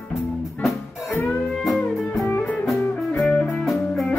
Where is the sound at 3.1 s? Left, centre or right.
Left.